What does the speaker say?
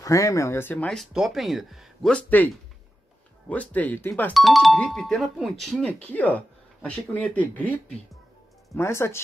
Premium, ia ser mais top ainda. Gostei. Gostei. Tem bastante grip, tem na pontinha aqui, ó. Achei que eu não ia ter grip, mas essa